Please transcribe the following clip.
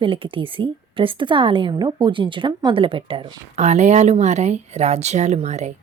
వెలికితీసి ప్రస్తుత ఆలయంలో పూజించడం మొదలుపెట్టారు. ఆలయాలు మారాయి, రాజ్యాలు మారాయి.